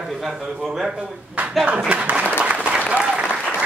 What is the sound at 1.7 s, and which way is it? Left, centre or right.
Speech, right.